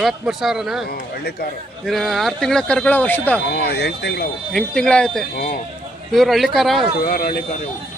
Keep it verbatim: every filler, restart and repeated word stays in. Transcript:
ಅರವತ್ತ್ಮೂರು ಸಾವಿರನಾ? ಹಳ್ಳಿ ಕಾರು. ಇನ್ನು ಆರು ತಿಂಗಳ ಕರುಗಳ, ವರ್ಷದ? ಹ್ಞೂ, ಎಂಟು ತಿಂಗಳವು. ಎಂಟು ತಿಂಗಳಾಯ್ತೆ. ಹ್ಞೂ. ಪ್ಯೂರ್ ಹಳ್ಳಿಕಾರ. ಪ್ಯೂರ್ ಹಳ್ಳಿ ಕಾರು ಇವು.